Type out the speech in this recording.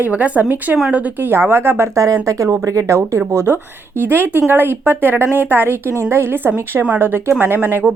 ಇವಾಗ ಸಮೀಕ್ಷೆ ಮಾಡೋದಕ್ಕೆ ಯಾವಾಗ ಬರ್ತಾರೆ ಅಂತ ಕೆಲವೊಬ್ಬರಿಗೆ ಡೌಟ್ ಇರ್ಬೋದು. ಇದೇ ತಿಂಗಳ 22ನೇ ತಾರೀಕಿನಿಂದ ಇಲ್ಲಿ ಸಮೀಕ್ಷೆ ಮಾಡೋದಕ್ಕೆ ಮನೆ ಮನೆಗೂ.